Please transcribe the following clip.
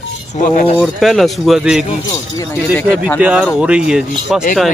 और पहला सुआ देगी। ये देखिए, अभी तैयार हो रही है जी, फर्स्ट टाइम।